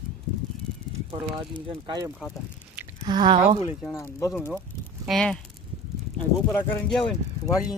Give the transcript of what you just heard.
પરવા આદમી છે ને કાયમ ખાતા. હા હો. કાબુલી ચણા ને બધું હો. હે. અહીં બપોરા કરીને ગયા હોય ને વાડી.